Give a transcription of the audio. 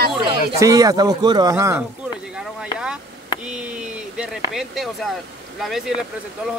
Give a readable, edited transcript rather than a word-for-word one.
Sí, ya estaba oscuro, ajá. Estaba oscuro, llegaron allá y de repente, o sea, la vez le presentó los